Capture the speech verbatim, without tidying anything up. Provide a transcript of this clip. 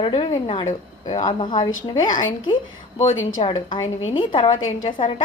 విన్నాడు. ఆ మహావిష్ణువే ఆయనకి బోధించాడు. ఆయన విని తర్వాత ఏం చేశారట?